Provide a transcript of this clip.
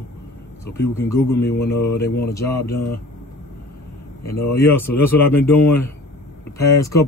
So people can Google me when they want a job done. And yeah, so that's what I've been doing the past couple.